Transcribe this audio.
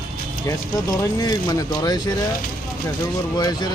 গ্যাসটা ধরেননি, মানে ধরাই সেরে প্রেসার কুকার বয়ে সেরে।